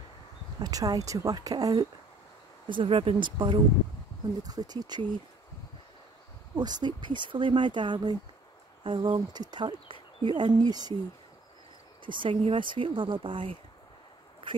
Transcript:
I try to work it out as the ribbons burl on the clootie tree. Oh, sleep peacefully, my darling, I long to tuck you in, you see, to sing you a sweet lullaby.